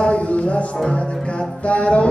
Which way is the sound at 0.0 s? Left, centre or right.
Left.